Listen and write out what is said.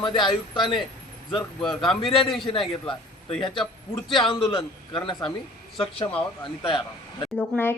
मध्ये आयुक्ताने जर गांभीर्याने विषय नाही घेतला तर ह्याच्या पुढचे आंदोलन करण्यास आम्ही सक्षम आहोत आणि तयार आहोत. लोकनायक.